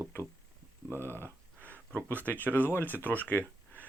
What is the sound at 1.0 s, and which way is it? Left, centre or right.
Speech, left.